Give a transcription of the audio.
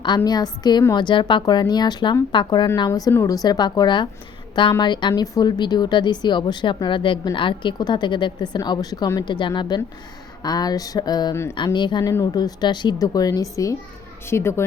আমি আজকে মজার পাকোড়া নিয়ে আসলাম। পাকোড়ার নাম হচ্ছে নুডলসের পাকোড়া। তা আমি ফুল ভিডিওটা দিছি, অবশ্যই আপনারা দেখবেন। আর কে কোথা থেকে দেখতেছেন অবশ্যই কমেন্টে জানাবেন। আর আমি এখানে নুডলসটা সিদ্ধ করে নিছি। সিদ্ধ করে।